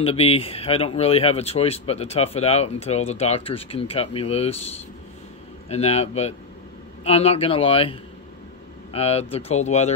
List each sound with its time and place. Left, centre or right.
0.0 s speech: centre